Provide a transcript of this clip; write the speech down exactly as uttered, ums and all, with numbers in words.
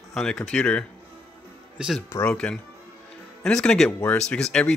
on the computer. It's just broken. And it's gonna get worse because every